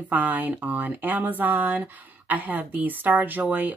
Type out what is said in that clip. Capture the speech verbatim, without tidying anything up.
Find on Amazon. I have the Starjoy.